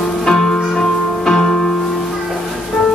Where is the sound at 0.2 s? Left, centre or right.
Centre.